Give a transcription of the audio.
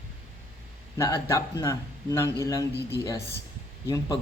Na-adapt na ng ilang DDS yung pag